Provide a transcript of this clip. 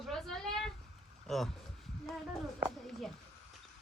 હા. લે, રોટલા થઈ ગયા.